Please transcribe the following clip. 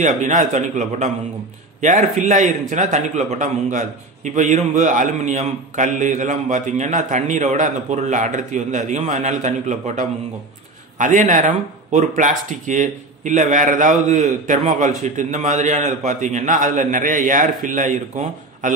அப்படின்னா அது தண்ணிக்குள்ளே போட்டால் முங்கும். ஏர் ஃபில் ஆகி இருந்துச்சுன்னா தண்ணிக்குள்ளே போட்டால் முங்காது. இப்போ இரும்பு, அலுமினியம், கல் இதெல்லாம் பார்த்தீங்கன்னா தண்ணீரை விட அந்த பொருளில் அடர்த்தி வந்து அதிகம், அதனால தண்ணிக்குள்ளே போட்டால் முங்கும். அதே நேரம் ஒரு பிளாஸ்டிக்கு இல்லை வேறு ஏதாவது தெர்மாகால் ஷீட்டு இந்த மாதிரியானது பார்த்தீங்கன்னா அதில் நிறைய ஏர் ஃபில் ஆகிருக்கும். அதில்.